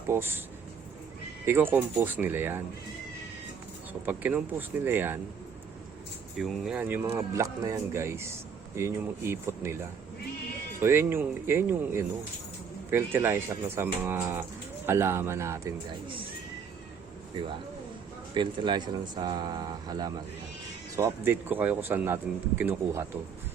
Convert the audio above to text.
Tapos, i-compost nila yan. So, pag kinompose nila yan, yung mga black na yan guys, yun yung ipot nila. So, yan yung fertilizer na sa mga halaman natin guys. Di ba? Fertilizer na sa halaman yan. So, update ko kayo kung saan natin kinukuha to.